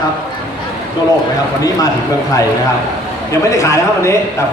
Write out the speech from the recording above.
ครับ ทั่วโลกนะครับวันนี้มาถึงเมืองไทยนะครับยังไม่ได้ขายนะครับวันนี้แต่